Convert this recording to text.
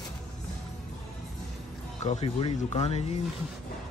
काफ़ी बड़ी दुकान है जी इनकी।